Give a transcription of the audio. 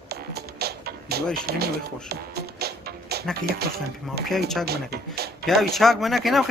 دیواریش لێ نیوەی خۆش. نەکە یەک تۆ خوێن پێماوە. پیاوی چاک بە نەکەی، پیاوی چاک بە نەکەی. ناو.